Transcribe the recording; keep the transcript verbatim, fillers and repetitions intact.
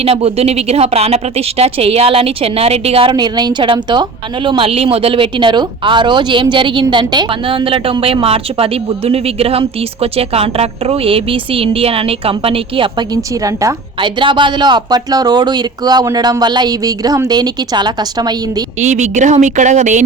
బుద్ధుని విగ్రహ ప్రాణప్రతిష్ఠ చేయాలని చెన్నారెడ్డి గారు నిర్ణయించడంతో పనులు మళ్లీ మొదలు పెట్టినారు. ఆ రోజు ఏం జరిగిందంటే, పంతొమ్మిది వందల తొంభై మార్చి పది బుద్ధుని విగ్రహం తీసుకొచ్చే కాంట్రాక్టరు ఏబీసీ ఇండియన్ అనే కంపెనీకి అప్పగించిరంట. హైదరాబాద్ లో అప్పట్లో రోడ్డు ఇరుకుగా ఉండడం వల్ల ఈ విగ్రహం దేనికి చాలా కష్టమయ్యింది. ఈ విగ్రహం ఇక్కడ.